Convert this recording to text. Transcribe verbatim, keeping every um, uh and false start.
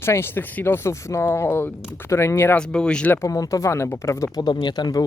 Część tych silosów, no, które nieraz były źle pomontowane, bo prawdopodobnie ten był